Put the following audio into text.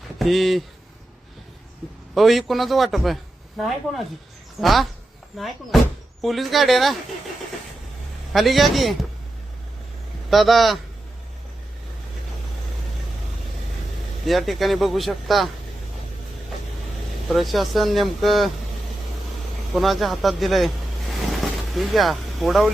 ही हो, ही कोणाचं वाटप आहे? नाही कोणाची. हा. नाही कोणाची. पोलीस गाडी आहे ना, खाली घ्या की दादा. या ठिकाणी बघू शकता, प्रशासन नेमकं कोणाच्या हातात दिलंय. ठीक आहे, उडावली.